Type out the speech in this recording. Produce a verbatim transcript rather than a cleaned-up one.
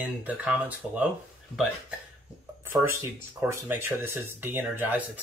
In the comments below. But first, you of course, to make sure this is de-energized. It's